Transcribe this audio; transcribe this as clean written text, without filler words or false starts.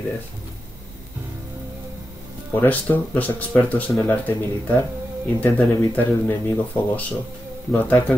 Por esto, los expertos en el arte militar intentan evitar el enemigo fogoso, lo atacan.